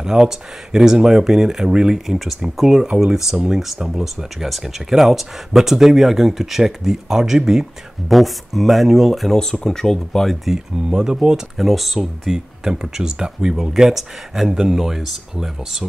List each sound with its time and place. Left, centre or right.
0.0 s speech: centre
2.0 s speech: centre
10.5 s speech: centre